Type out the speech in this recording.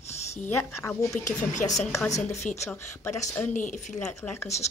Yep, I will be giving PSN cards in the future, but that's only if you like and subscribe.